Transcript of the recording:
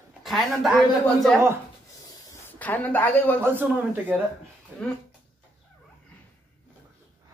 खाएन त आगै बल्छ। खाएन त आगै बल्छ। नमिठो के अरे।